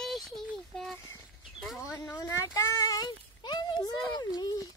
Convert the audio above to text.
Time.